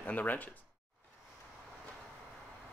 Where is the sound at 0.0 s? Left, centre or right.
Left.